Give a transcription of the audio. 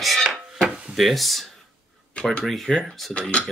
This part right here so that you can